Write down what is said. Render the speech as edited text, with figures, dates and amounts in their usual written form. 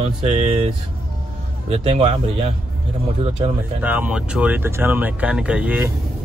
Entonces, ya tengo hambre ya. Mira, Mocho echando mecánica. Estaba Mocho ahorita echando mecánica allí.